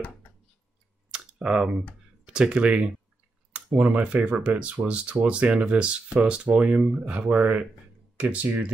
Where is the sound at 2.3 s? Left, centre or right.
Centre.